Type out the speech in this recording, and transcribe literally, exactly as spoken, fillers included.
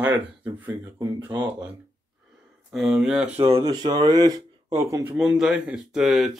Head. Didn't think I couldn't talk then. Um, yeah, so this is how it is. Welcome to Monday. It's day